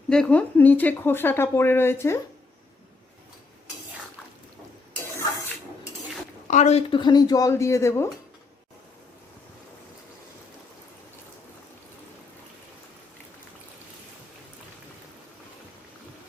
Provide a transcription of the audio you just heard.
দেখুন নিচে খোসাটা পড়ে রয়েছে। আরও একটুখানি জল দিয়ে দেব।